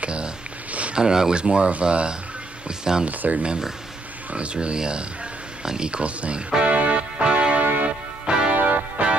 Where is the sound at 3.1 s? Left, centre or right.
Right.